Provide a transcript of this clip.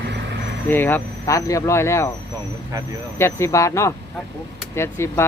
นี่ครับ ตัดเรียบร้อยแล้ว กล่องมันชัดเยอะ 70 บาทเนาะ ครับผม 70 บาท